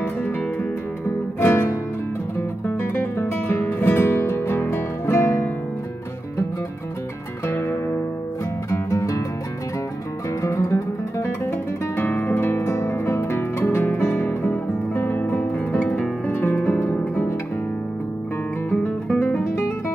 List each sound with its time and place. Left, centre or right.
1.4 s music: left
2.3 s guitar: left
7.4 s music: left
8.6 s music: left
10.4 s music: left
12.0 s music: left